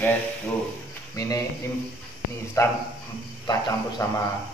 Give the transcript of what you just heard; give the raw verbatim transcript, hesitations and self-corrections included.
Guys, tuh mie ini mie instan tak campur sama.